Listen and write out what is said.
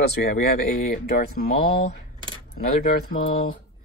What else do we have? We have a Darth Maul, another Darth Maul.